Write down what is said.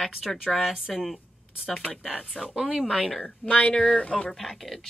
Extra dress and stuff like that. So only minor, minor overpackage.